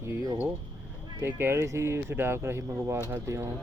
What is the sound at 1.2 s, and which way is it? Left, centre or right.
Speech, right.